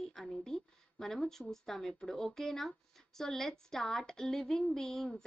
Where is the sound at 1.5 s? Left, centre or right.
Centre.